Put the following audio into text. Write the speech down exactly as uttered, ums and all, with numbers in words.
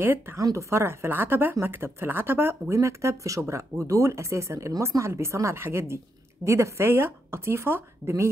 عنده فرع في العتبة، مكتب في العتبة ومكتب في شبرا، ودول أساسا المصنع اللي بيصنع الحاجات دي. دي دفايه قطيفة ب.